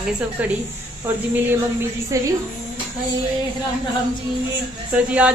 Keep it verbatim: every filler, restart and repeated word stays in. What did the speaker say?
सब कड़ी। और जी मिलिए मम्मी जी से भी। राम राम जी। तो जी आज।